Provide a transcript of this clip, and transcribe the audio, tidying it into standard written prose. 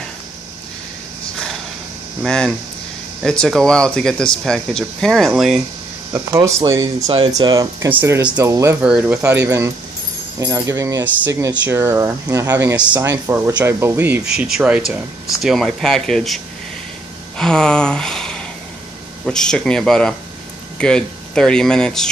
Man, it took a while to get this package. Apparently, the post lady decided to consider this delivered without even, giving me a signature or, having a sign for it, which I believe she tried to steal my package. Which took me about a good 30 minutes.